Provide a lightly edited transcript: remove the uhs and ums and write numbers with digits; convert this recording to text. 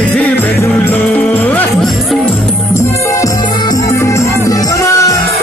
बेजुलो।